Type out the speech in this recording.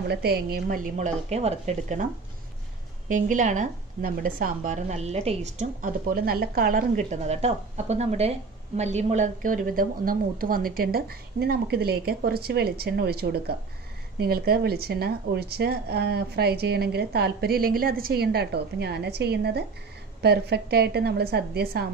നമ്മൾ തേങ്ങയും മല്ലിമുളകൊക്കെ വറുത്തെടുക്കണം. എങ്കിലാണ് നമ്മുടെ സാമ്പാർ നല്ല ടേസ്റ്റും അതുപോലെ നല്ല കളറും കിട്ടുന്നത് കേട്ടോ. അപ്പോൾ നമ്മുടെ മല്ലിമുളകൊക്കെ ഒരുവിധം ഒന്ന് മൂത്ത് വന്നിട്ടുണ്ട്. ഇനി നമുക്കിതിലേക്ക് കുറച്ച് വെളിച്ചെണ്ണ ഒഴിച്ചു കൊടുക്കാം. നിങ്ങൾക്ക് വെളിച്ചെണ്ണ ഒഴിച്ച് ഫ്രൈ ചെയ്യണമെങ്കിൽ താല്പര്യമില്ലെങ്കിൽ അത് ചെയ്യണ്ട കേട്ടോ. അപ്പോൾ ഞാൻ ചെയ്യുന്നത് പെർഫെക്റ്റായിട്ട് നമ്മൾ സദ്യ.